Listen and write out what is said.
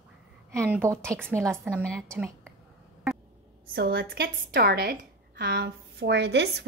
And both takes me less than a minute to make. So let's get started. For this